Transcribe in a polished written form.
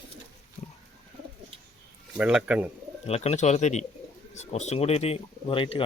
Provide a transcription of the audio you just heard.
വെള്ളക്കണ്ണ്. വെള്ളക്കണ്ണ് ചോരത്തരി കുറച്ചും കൂടി ഒരു വെറൈറ്റി.